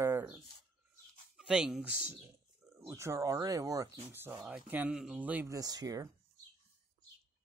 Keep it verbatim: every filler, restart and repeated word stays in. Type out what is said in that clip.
Things which are already working, so I can leave this here.